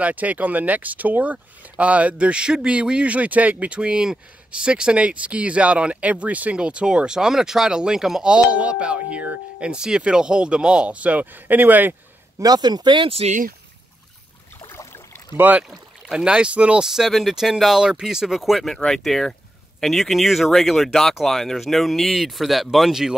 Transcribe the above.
I take on the next tour. There should be, we usually take between 6 and 8 skis out on every single tour. So I'm gonna try to link them all up out here and see if it'll hold them all. So anyway, nothing fancy, but a nice little $7 to $10 piece of equipment right there. And you can use a regular dock line. There's no need for that bungee line.